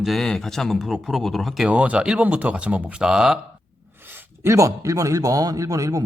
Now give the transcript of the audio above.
문제 같이 한번 풀어보도록 할게요. 자, 1번부터 같이 한번 봅시다. 1번, 1번은 1번, 1번은 1번.